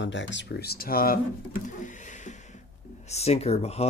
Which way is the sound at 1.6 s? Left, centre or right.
Left.